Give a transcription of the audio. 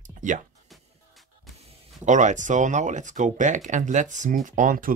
Yeah. Alright, so now let's go back and let's move on to